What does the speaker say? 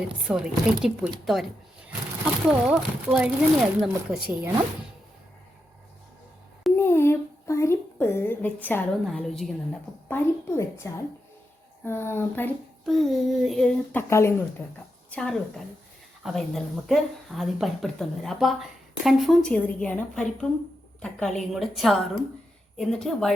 Sorry, തെറ്റിപ്പോയി, തോരൻ. അപ്പോൾ വഴുതന അത് നമുക്ക് ചെയ്യണം. പിന്നെ പരിപ്പ് വെച്ചാലോ എന്ന് ആലോചിക്കുന്നുണ്ട്. അപ്പോൾ പരിപ്പ് വെച്ചാൽ പരിപ്പ് തക്കാളിയും കൊടുത്ത് വെക്കാം, ചാറ് വെക്കാമല്ലോ. അപ്പോൾ എന്തായാലും നമുക്ക് ആദ്യം പരിപ്പ് എടുത്തുകൊണ്ട് വരാം. അപ്പോൾ കൺഫേം ചെയ്തിരിക്കുകയാണ് പരിപ്പും തക്കാളിയും കൂടെ ചാറും. എന്നിട്ട്.